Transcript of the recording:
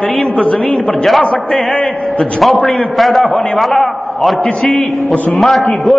करीम को जमीन पर जला सकते हैं, तो झोपड़ी में पैदा होने वाला और किसी उस माँ की गोद।